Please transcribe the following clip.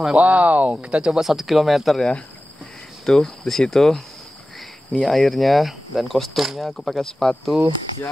Wow, kita coba 1 kilometer ya. Tuh, di situ. Ini airnya dan kostumnya aku pakai sepatu.